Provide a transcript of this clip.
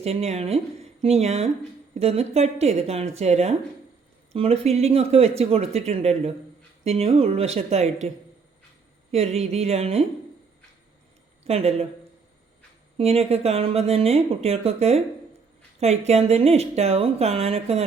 തന്നെയാണ്. ഇനി ഞാൻ ഇതൊന്ന് കട്ട് ചെയ്ത് കാണിച്ചു തരാം. നമ്മൾ ഫില്ലിങ്ങൊക്കെ വെച്ച് കൊടുത്തിട്ടുണ്ടല്ലോ ഇതിന് ഉൾവശത്തായിട്ട്. ഈ ഒരു രീതിയിലാണ് കണ്ടല്ലോ. ഇങ്ങനെയൊക്കെ കാണുമ്പോൾ തന്നെ കുട്ടികൾക്കൊക്കെ കഴിക്കാൻ തന്നെ ഇഷ്ടമാവും, കാണാനൊക്കെ.